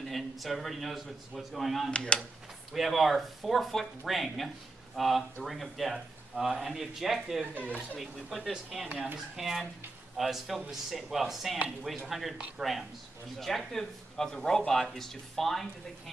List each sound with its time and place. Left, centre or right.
0.0 s a man's voice: centre
1.9 s speech: left
2.7 s a man's voice: centre